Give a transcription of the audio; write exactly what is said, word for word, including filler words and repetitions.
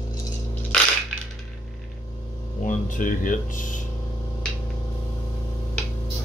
One, two hits.